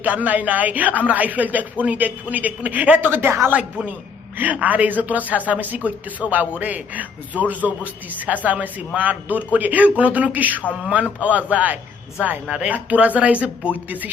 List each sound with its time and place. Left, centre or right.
0.0 s speech: right
3.1 s a woman's voice: right
3.5 s a woman's voice: right
8.3 s a woman's voice: right
9.0 s speech: right